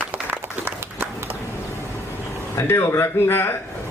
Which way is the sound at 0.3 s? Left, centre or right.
Right.